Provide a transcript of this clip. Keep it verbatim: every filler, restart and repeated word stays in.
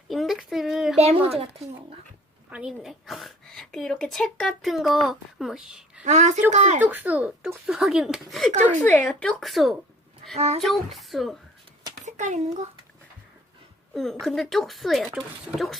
인덱스를 한번- 메모지 같은 건가? 아닌데. 그 이렇게 책 같은 거 어머 씨. 아, 색깔. 쪽수 쪽수 쪽수 확인. 쪽수예요. 쪽수. 아, 쪽수. 색깔 있는 거? 응, 근데 쪽수예요. 쪽수. 쪽수.